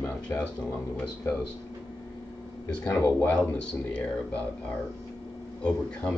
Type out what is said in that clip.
Mount Shasta along the West Coast. There's kind of a wildness in the air about our overcoming.